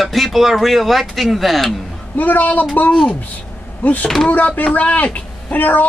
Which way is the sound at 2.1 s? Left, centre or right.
Left.